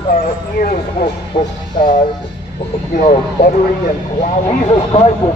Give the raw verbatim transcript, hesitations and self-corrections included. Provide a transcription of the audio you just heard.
Uh, ears with, with uh, you know, buttery and flour. Jesus Christ was.